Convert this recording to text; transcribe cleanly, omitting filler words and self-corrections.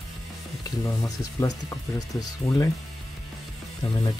Aquí lo demás es plástico, pero este es hule. También aquí.